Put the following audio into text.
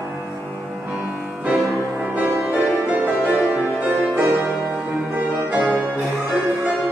(no speech)